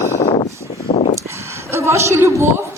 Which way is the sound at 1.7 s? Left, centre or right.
Right.